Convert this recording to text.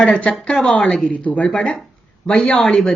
Chakravalagiri துகள்பட வையாளிவர்.